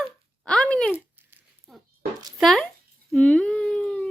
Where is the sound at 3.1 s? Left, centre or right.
Centre.